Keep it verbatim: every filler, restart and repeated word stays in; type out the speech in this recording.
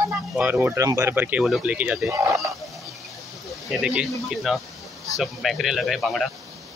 और वो ड्रम भर भर के वो लोग लेके जाते हैं। ये देखिए, कितना सब मैकरेल लगा है, बांगड़ा।